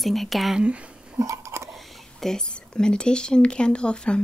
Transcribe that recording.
Again, this meditation candle from